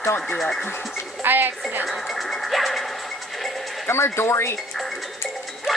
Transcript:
Don't do that. I accidentally. Come here, Dory.